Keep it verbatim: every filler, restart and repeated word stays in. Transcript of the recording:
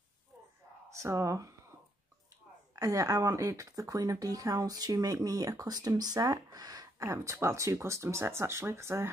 So I, I wanted the Queen of Decals to make me a custom set. Um, well, two custom sets actually, because I